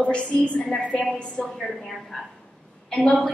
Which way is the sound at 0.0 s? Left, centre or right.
Left.